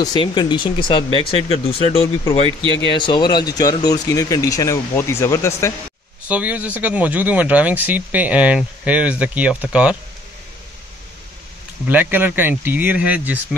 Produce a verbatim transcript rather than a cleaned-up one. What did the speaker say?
तो same condition के साथ बैक साइड का दूसरा डोर भी प्रोवाइड किया गया है। सो ओवरऑल जो चारों डोर्स की इनर कंडीशन है, वो बहुत ही ज़बरदस्त है। सो व्यूअर्स, इस वक्त मौजूद हूँ मैं ड्राइविंग सीट पे and here is the key of the car। Black colour का इंटीरियर है, जिसमें।